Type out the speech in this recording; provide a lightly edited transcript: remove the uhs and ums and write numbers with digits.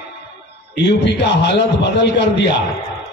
UP का हालत बदल कर दिया।